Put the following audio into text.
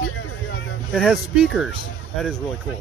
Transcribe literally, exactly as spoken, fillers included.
It has speakers. That is really cool.